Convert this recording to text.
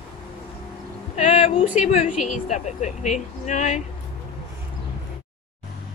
We'll see whether she eats that bit quickly. No.